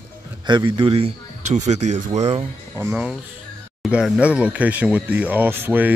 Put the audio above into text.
Heavy duty, $250 as well on those. We got another location with the all suede.